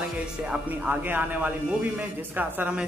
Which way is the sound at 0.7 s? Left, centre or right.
Right.